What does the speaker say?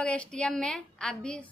STM में आप भी।